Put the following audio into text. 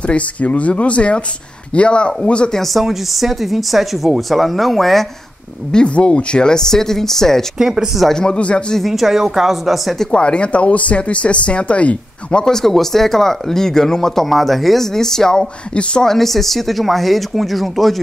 3,2 kg e ela usa tensão de 127 volts. Ela não é bivolt, ela é 127. Quem precisar de uma 220, aí é o caso da 140 ou 160 aí. Uma coisa que eu gostei é que ela liga numa tomada residencial e só necessita de uma rede com um disjuntor de